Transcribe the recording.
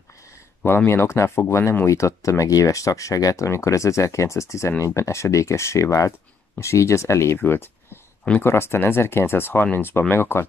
Valamilyen oknál fogva nem újította meg éves tagságát, amikor ez 1914-ben esedékessé vált, és így az elévült. Amikor aztán 1930-ban meg akart.